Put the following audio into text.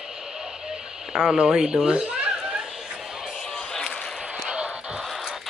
I don't know what he doing.